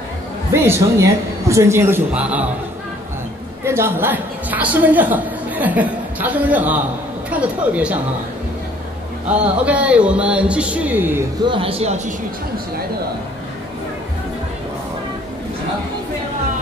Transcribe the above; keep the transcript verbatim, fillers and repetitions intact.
未成年不准进入酒吧啊！嗯，店长来查身份证，查身份证啊，看着特别像啊。啊，OK，我们继续，歌还是要继续唱起来的。什么？